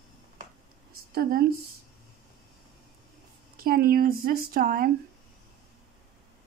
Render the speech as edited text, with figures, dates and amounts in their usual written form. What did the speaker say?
Students can use this time.